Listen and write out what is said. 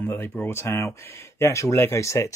That they brought out. The actual Lego set.